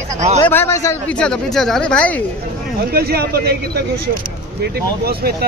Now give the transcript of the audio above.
भाई भाई भाई साहब पीछे आ जाओ, पीछे आ जाओ। अरे भाई अंकल जी आप बताइए कितना खुश हो बेटे बिग बॉस में इतना।